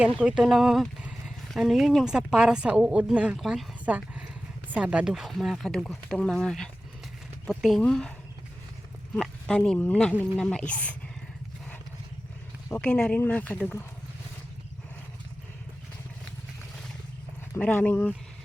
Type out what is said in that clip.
Yan ko ito ng ano yun, yung sa para sa uod na kwan sa Sabado, mga kadugo, itong mga puting tanim namin na mais. Okay na rin, mga kadugo. Maraming.